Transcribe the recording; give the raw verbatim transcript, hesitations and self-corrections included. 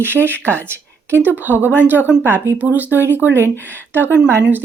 বিশেষ কাজ। কিন্তু ভগবান যখন পাপী পুরুষ তৈরি করলেন, তখন মানুষ।